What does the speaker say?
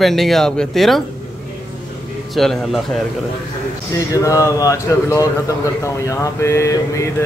Pending है आपके? 13। चलें, अल्लाह खैर करे। जी जनाब, आज का व्लॉग ख़त्म करता हूँ यहाँ पे। उम्मीद है।